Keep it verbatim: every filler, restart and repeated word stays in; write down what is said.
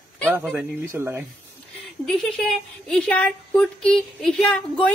ওরা কথা ইংলিশ লাগাই। This is a Isar Hutki Isha going.